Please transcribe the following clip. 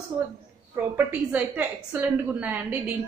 So properties అయితే ఎక్సలెంట్గా ఉన్నాయండి. దీంట్లో.